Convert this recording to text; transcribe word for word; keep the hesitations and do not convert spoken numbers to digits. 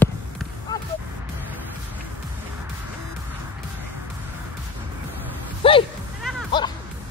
Ahora.